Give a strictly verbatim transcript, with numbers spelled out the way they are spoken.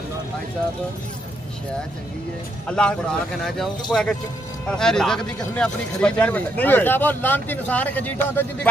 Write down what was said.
भाई साहब, शै चंगी है। अल्लाह। खुराक ना जाओ। चुप होया के चुप। ए रिज़्क दी कसम अपनी खरीद। नहीं होई। भाई साहब, लानती इंसान कजीटा ਹੁੰਦਾ ਜਿੰਦੀ।